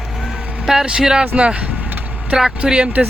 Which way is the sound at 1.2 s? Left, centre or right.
Right.